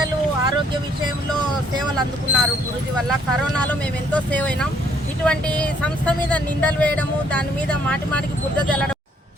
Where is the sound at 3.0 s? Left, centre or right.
Centre.